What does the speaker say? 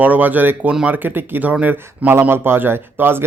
বড় বাজারে কোন মার্কেটে কী ধরনের মালামাল পাওয়া যায়। তো আজকে।